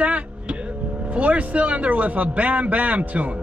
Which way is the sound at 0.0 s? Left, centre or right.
Right.